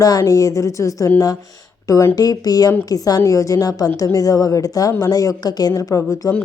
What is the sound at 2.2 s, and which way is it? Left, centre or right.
A woman's voice, left.